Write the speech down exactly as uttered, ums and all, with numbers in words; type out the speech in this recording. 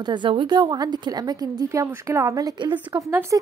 متزوجة وعندك الأماكن دي فيها مشكلة وعامله لك قلة ثقة في نفسك.